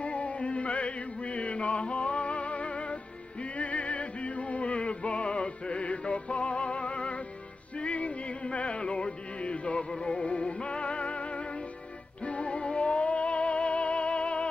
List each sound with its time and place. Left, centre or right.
0.0 s music: left